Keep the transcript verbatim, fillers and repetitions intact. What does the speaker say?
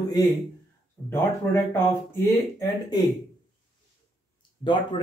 A, dot product of A and A, dot product.